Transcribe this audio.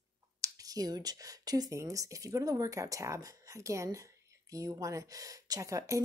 Huge. Two things. If you go to the workout tab, again, if you want to check out any